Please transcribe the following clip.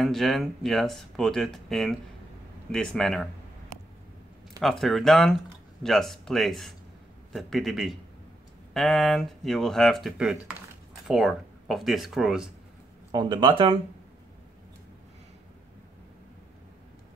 And then just put it in this manner. After you're done, just place the PDB, and you will have to put 4 of these screws on the bottom.